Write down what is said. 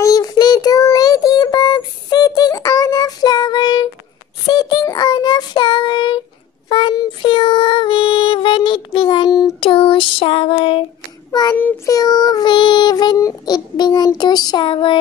Five little ladybugs sitting on a flower, sitting on a flower. One flew away when it began to shower. One flew away when it began to shower.